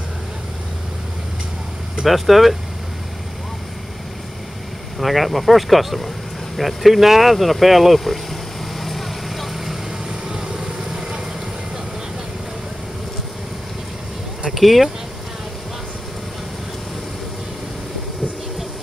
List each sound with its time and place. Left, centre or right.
2.0 s speech: centre
4.9 s speech: centre
6.5 s vehicle: centre
10.2 s vehicle: right
14.5 s speech: centre